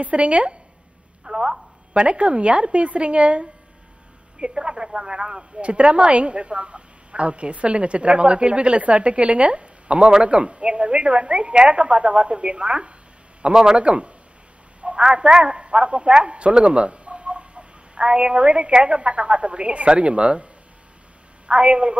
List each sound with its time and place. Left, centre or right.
0.0 s a woman's voice: right
1.2 s speech: centre
2.0 s a woman's voice: right
13.7 s a woman's voice: right
21.5 s a woman's voice: right